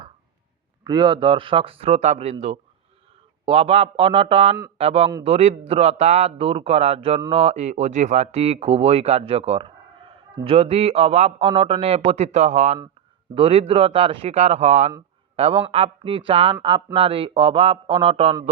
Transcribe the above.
প্রিয় দর্শক শ্রোতাবৃন্দ, অভাব অনটন এবং দরিদ্রতা দূর করার জন্য এই ওজিফাটি খুবই কার্যকর। যদি অভাব অনটনে পতিত হন, দরিদ্রতার শিকার হন এবং আপনি চান আপনার এই অভাব অনটন।